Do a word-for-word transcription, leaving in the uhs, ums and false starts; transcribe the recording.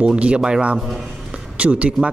bốn gi ga bai RAM. Chủ tịch.